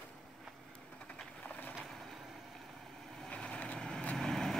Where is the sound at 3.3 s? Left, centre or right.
Centre.